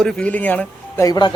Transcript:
ഒരു ഫീലിംഗ് ആണ് ഇവിടെ.